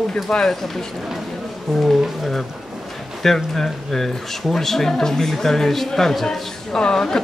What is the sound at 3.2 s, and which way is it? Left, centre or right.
Speech, centre.